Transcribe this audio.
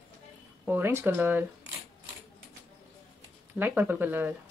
orange colour, light purple colour.